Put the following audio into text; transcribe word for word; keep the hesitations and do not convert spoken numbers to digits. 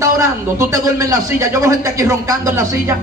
Orando, tú te duermes en la silla. Yo veo gente aquí roncando en la silla.